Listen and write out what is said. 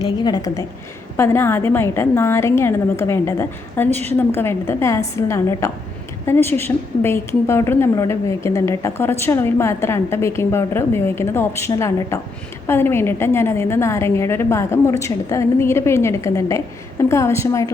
കിടക്കുന്നത്. അപ്പോൾ അതിന് ആദ്യമായിട്ട് നാരങ്ങയാണ് നമുക്ക് വേണ്ടത്. അതിനുശേഷം നമുക്ക് വേണ്ടത് വാസലിനാണ് കേട്ടോ. അതിനുശേഷം ബേക്കിംഗ് പൗഡർ നമ്മളോട് ഉപയോഗിക്കുന്നുണ്ട് കേട്ടോ. കുറച്ചളവിൽ മാത്രമാണ് കേട്ടോ ബേക്കിംഗ് പൗഡർ ഉപയോഗിക്കുന്നത്, ഓപ്ഷണലാണ് കേട്ടോ. അപ്പോൾ അതിന് വേണ്ടിയിട്ട് ഞാൻ അതിൽ നിന്ന് നാരങ്ങയുടെ ഒരു ഭാഗം മുറിച്ചെടുത്ത് അതിന് നീര് പിഴിഞ്ഞെടുക്കുന്നുണ്ട്. നമുക്ക് ആവശ്യമായിട്ടുള്ള